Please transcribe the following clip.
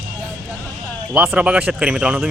वासरा बघा शेतकरी मित्रांनो तुम्ही.